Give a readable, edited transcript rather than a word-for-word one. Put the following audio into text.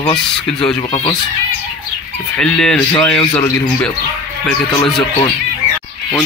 قفص، كل زوج بقفص، فحله نثايه وزرق لهم بيض، بلكت الله يزقون.